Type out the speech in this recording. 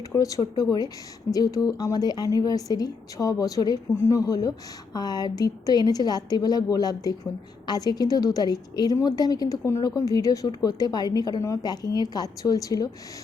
করে ছোট্ট করে, যেহেতু আমাদের অ্যানিভার্সারি 6 বছরে পূর্ণ হলো। আর দীপ্ত এনেছে রাত্রিবেলা গোলাপ, দেখুন আজকে কিন্তু 2 তারিখ। এর মধ্যে আমি কিন্তু কোনো রকম ভিডিও শ্যুট করতে পারিনি, কারণ আমার প্যাকিংয়ের কাজ চলছিল।